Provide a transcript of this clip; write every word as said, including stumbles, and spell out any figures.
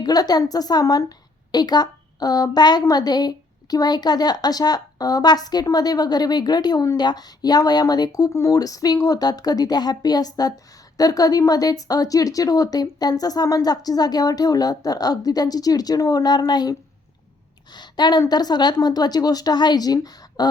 वेगळं त्यांचं सामान एका बॅगमध्ये किंवा एखाद्या अशा बास्केटमध्ये वगैरे वेगळं ठेवून द्या. या वयामध्ये खूप मूड स्विंग होतात, कधी त्या हॅप्पी असतात तर कधी मध्येच चिडचिड होते. त्यांचं सामान जागच्या जाग्यावर ठेवलं तर अगदी त्यांची चिडचिड होणार नाही. त्यानंतर सगळ्यात महत्त्वाची गोष्ट हायजीन.